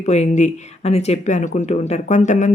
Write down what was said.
పోయింది అని చెప్పి అనుకుంటూ ఉంటారు. కొంతమంది.